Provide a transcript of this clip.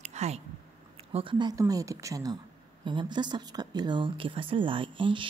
Hi, welcome back to my YouTube channel. Remember to subscribe below, give us a like and share.